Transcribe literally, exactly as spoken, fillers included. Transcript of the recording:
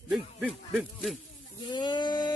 ดึงดึงดึงดึง เย้